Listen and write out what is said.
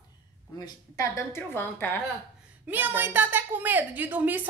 Tá dando trovão, tá? Ah. Minha mãe tá até com medo de dormir.